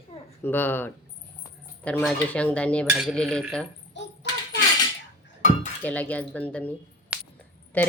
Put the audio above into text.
बर, तर माझे शेंगदाणे भाजलेले तर केला गॅस बंद मी. तर.